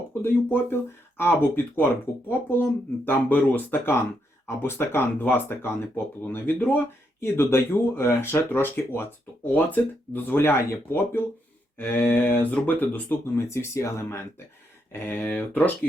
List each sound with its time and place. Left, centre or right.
0.1 s speech: left
13.3 s speech: left
15.0 s speech: left